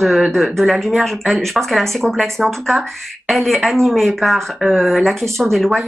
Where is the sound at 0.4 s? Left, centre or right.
Centre.